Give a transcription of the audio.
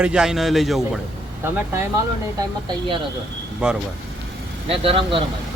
આવીને લઈ જવું પડે. તમે ટાઈમ આલો ને એ ટાઈમમાં તૈયાર જ હોય. ને ગરમ ગરમ જ.